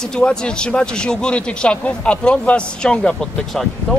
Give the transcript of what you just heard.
Sytuację, że trzymacie się u góry tych krzaków, a prąd was ściąga pod te krzaki. To